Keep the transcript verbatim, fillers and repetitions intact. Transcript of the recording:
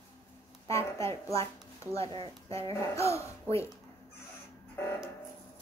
Back better, black, better, better. Oh, wait.